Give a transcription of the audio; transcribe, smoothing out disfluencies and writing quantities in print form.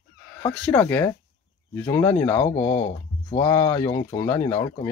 확실하게 유정란이 나오고 부화용 종란이 나올 거면.